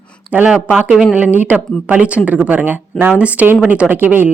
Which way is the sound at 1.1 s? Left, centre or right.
Right.